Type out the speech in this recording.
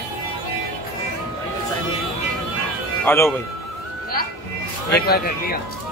आ जाओ भाई। एक बार कर लिया।